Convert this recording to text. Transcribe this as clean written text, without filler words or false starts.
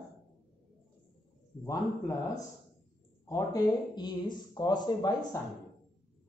1 plus cot A is cos A by sin A.